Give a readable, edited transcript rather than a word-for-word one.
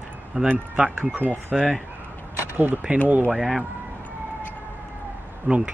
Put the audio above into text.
And then that can come off there. Pull the pin all the way out and unclip.